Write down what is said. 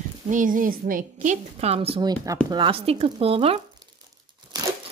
This is the kit, comes with a plastic cover.